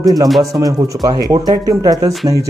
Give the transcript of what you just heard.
भी लंबा समय हो चुका है और tag team titles नहीं।